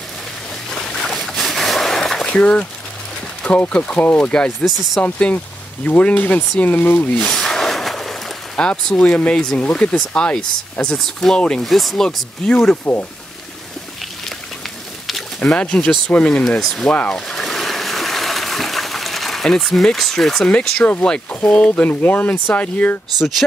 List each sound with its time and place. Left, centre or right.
0.7 s a sound: centre
3.4 s speech: left
4.6 s speech: centre
5.9 s speech: left
7.1 s a sound: centre
8.5 s speech: centre
11.6 s speech: centre
12.4 s speech: centre
15.0 s a sound: centre
15.5 s speech: centre
16.4 s speech: centre
17.1 s splash: centre
20.4 s speech: centre
23.1 s speech: centre